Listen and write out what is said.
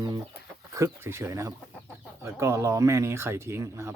คึกเฉยๆนะครับ แล้วก็รอแม่นี้ไข่ทิ้งนะครับ